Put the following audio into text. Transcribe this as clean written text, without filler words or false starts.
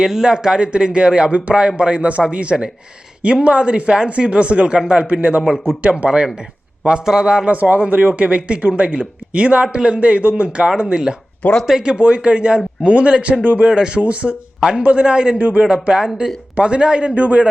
എല്ലാ കാര്യത്തിലും കയറി അഭിപ്രായം പറയുന്ന സതീശനെ ഇമ്മാതിരി ഫാൻസി ഡ്രസ്സുകൾ കണ്ടാൽ പിന്നെ നമ്മൾ കുറ്റം പറയണ്ടേ? വസ്ത്രധാരണ സ്വാതന്ത്ര്യമൊക്കെ വ്യക്തിക്കുണ്ടെങ്കിലും ഈ നാട്ടിൽ എന്തേ ഇതൊന്നും കാണുന്നില്ല? പുറത്തേക്ക് പോയി കഴിഞ്ഞാൽ 3 ലക്ഷം രൂപയുടെ ഷൂസ്, 50,000 രൂപയുടെ പാൻറ്, 10,000 രൂപയുടെ.